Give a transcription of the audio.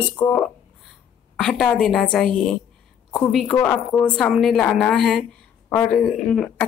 उसको हटा देना चाहिए। खूबी को आपको सामने लाना है और।